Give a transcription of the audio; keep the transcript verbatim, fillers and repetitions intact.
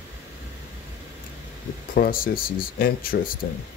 The process is interesting.